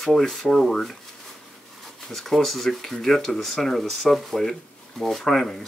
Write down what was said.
Fully forward, as close as it can get to the center of the subplate while priming.